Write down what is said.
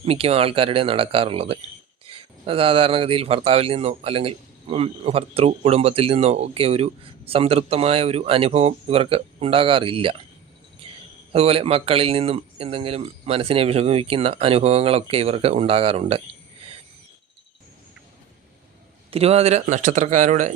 മിക്ക ആൾക്കാരുടെ നടക്കാറുള്ളത്. സാധാരണഗതിയിൽ ഭർത്താവിൽ നിന്നോ അല്ലെങ്കിൽ ഭർത്തൃ കുടുംബത്തിൽ നിന്നോ ഒക്കെ ഒരു സംതൃപ്തമായ ഒരു അനുഭവം ഇവർക്ക് ഉണ്ടാകാറില്ല. അതുപോലെ മക്കളിൽ നിന്നും എന്തെങ്കിലും മനസ്സിനെ വിഷമിപ്പിക്കുന്ന അനുഭവങ്ങളൊക്കെ ഇവർക്ക് ഉണ്ടാകാറുണ്ട്. തിരുവാതിര നക്ഷത്രക്കാരുടെ